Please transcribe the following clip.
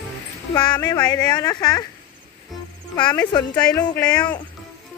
วาไม่ไหวแล้วนะคะ วาไม่สนใจลูกแล้ว